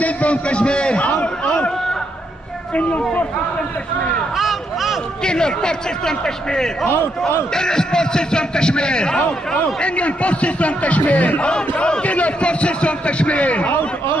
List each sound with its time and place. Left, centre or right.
0.0 s a man's voice: left
1.0 s a sound: left
2.7 s a man's voice: left
4.4 s a sound: centre
5.2 s a man's voice: left
9.8 s a man's voice: left